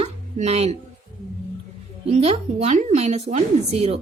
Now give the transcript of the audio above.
9. இங்கே 1 மைனஸ் 1 0.